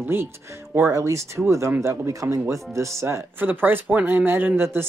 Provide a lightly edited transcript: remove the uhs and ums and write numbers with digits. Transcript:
leaked, or at least two of them that will be coming with this set. For the price point, I imagine that this